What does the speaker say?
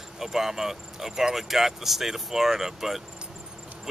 Obama got the state of Florida, but.